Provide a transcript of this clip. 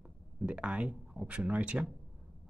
the eye option right here.